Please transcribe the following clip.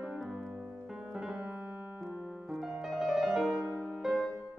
(no speech)